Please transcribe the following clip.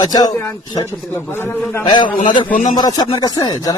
আচ্ছা, ওনাদের phone number আছে আপনার কাছে?